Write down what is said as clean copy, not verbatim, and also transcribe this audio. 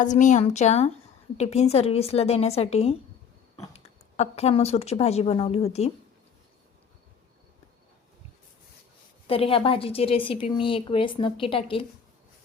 आज मी आमच्या टिफिन सर्व्हिसला देण्यासाठी अख्ख्या मसूरची भाजी बनवली होती. तर ह्या भाजीची रेसिपी मी एक वेळेस नक्की टाकेल.